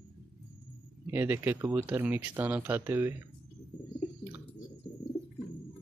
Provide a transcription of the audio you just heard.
ये देखे कबूतर मिक्स दाना खाते हुए।